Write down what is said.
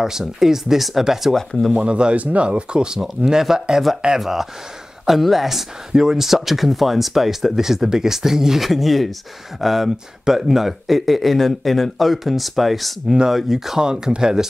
Is this a better weapon than one of those? No, of course not. Never, ever, ever. Unless you're in such a confined space that this is the biggest thing you can use. But no, in an open space, no, you can't compare this.